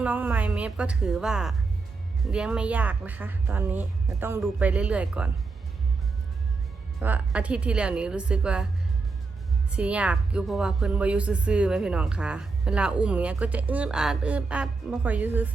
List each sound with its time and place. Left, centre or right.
0.0 s a woman's voice: centre
7.0 s a woman's voice: centre
9.7 s a woman's voice: centre